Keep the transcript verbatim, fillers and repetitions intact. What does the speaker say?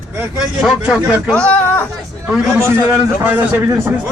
Çok çok yakın. Duygu düşüncelerinizi paylaşabilirsiniz.